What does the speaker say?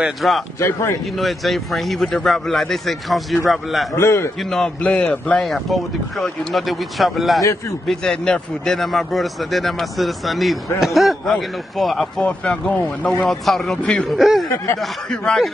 Drop. J Prince. You know that J Prince, he with the rap a lot. They say comes you rap a lot. Blood. You know I'm blood, blind. I forward the crew, you know that we trap a lot. Nephew. Bitch that nephew. That not my brother, son. That not my sister, son either. I don't get no fault. I fall found going. No, we don't talk to them people. You know, we rocking.